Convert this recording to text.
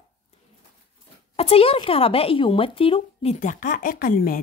التيار الكهربائي يمثل للدقائق المادية.